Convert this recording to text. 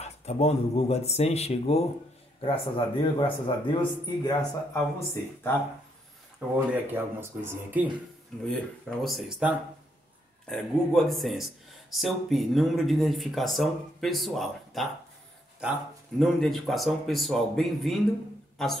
Tá bom? Do Google AdSense chegou, graças a Deus, graças a Deus e graças a você, tá? Eu vou ler aqui algumas coisinhas aqui, vou ler pra vocês, tá? Google AdSense, seu PIN, número de identificação pessoal, tá? Tá? Número de identificação pessoal, bem-vindo à